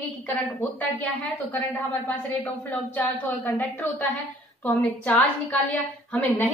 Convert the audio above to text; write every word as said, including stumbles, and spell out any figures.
कि करंट होता क्या है। तो करंट हमारे पास rate of flow of charge through conductor होता है। तो हमने चार्ज निकाल लिया, हमें नहीं।